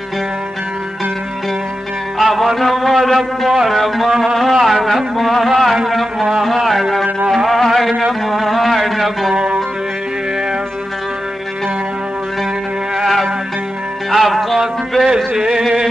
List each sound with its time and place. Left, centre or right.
2.1 s music: centre
3.6 s speech: centre
4.4 s a sound: centre
7.2 s music: centre
9.3 s music: right
13.0 s music: centre
15.0 s music: centre